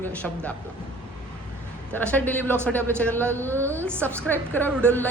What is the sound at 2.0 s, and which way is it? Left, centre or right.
Speech, centre.